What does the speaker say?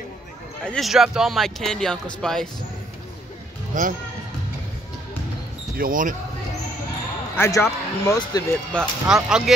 I just dropped all my candy, Uncle Spice. Huh? You don't want it? I dropped most of it, but I'll get.